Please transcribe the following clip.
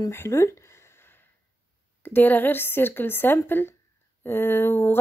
محلول، دايرة غير ال cercle simple.